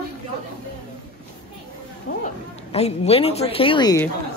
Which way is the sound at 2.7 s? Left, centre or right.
Centre.